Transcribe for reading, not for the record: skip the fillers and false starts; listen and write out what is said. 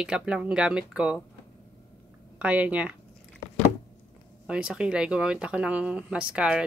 Makeup lang ang gamit ko. Kaya niya. O, yung sa kilay, gumamit ako ng mascara.